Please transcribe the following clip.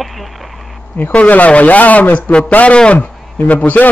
Hijos de la guayaba, me explotaron. Y me pusieron.